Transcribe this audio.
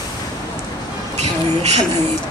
별 하나의.